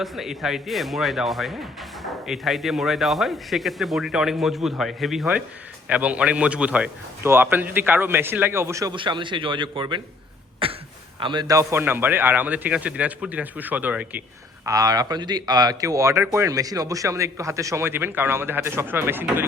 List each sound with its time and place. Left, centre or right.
0.0 s speech: centre
10.6 s throat clearing: centre
11.2 s speech: centre